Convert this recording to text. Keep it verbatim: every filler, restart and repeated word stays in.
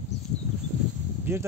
Бул жерде.